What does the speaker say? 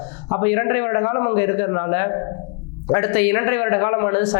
அப்போ 2.5 வருட காலம் அங்கே இருக்கிறதுனால அடுத்த 2.5 வருட காலமானது.